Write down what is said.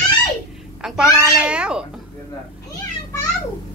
อังเปามาแล้ว อันนี้อังเปา